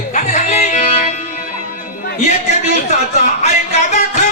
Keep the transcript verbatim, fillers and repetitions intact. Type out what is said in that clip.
काय झाले? एक दिवसाचा ऐका.